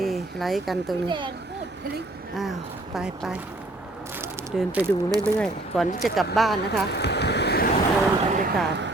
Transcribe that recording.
ไลฟ์กันตรงนี้ อ้าว ไปไป เดินไปดูเรื่อยๆ ก่อนที่จะกลับบ้านนะคะ เดินบรรยากาศ